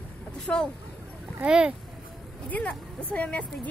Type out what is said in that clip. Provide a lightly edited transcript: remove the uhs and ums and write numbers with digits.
Отошел. Иди на свое место, иди.